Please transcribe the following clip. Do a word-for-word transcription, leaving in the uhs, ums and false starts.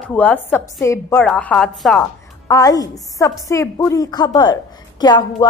हुआ सबसे बड़ा हादसा, आई सबसे बुरी खबर। क्या हुआ?